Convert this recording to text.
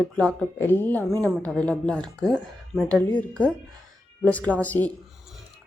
Lock எல்லாமே நம்மகிட்ட அவைலபிளாக இருக்குது. மெட்டல்லையும் இருக்குது, ப்ளஸ் கிளாஸி.